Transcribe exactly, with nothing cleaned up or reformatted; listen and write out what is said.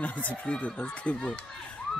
How to play the basketball.